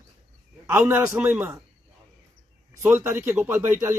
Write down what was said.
આવનારા સમયમાં 16 તારીખે ગોપાલભાઈ ઇટાલિયા.